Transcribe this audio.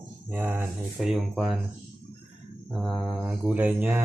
Yan, ito yung gulay niya.